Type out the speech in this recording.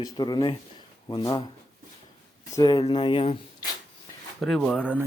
Сторони вона цельна, приварена.